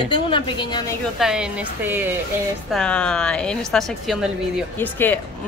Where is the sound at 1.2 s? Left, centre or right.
Centre.